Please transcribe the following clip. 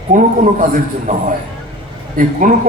কোনো কোনো কাজের জন্য হয়। এই কোনো।